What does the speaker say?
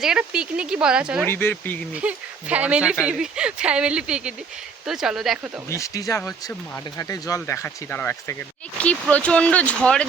একটা পিকনিকই বলা চলে, গরিবের picnic, family picnic. তো চলো দেখো তো বৃষ্টি যা হচ্ছে, মাঠঘাটে জল দেখাচ্ছি, দাঁড়াও এক সেকেন্ড। কি প্রচন্ড ঝড়।